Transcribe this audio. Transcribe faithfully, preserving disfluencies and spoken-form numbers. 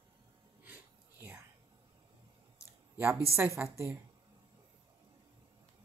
Yeah. Y'all be safe out there.